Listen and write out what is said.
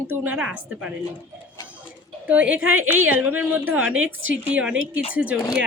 কিন্তু ওনারা আসতে পারেনি। তো এখানে এই অ্যালবামের মধ্যে অনেক স্মৃতি, অনেক কিছু জড়িয়ে।